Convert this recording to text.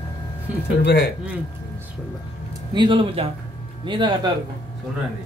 நீ சொல்லு மச்சான், நீ தான் கரெக்டாக இருக்கும். சொல்கிறேன்.